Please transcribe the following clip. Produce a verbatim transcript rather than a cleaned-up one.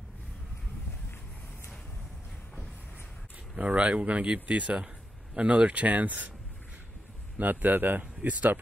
All right, we're gonna give this a, another chance. Not that uh, it stopped.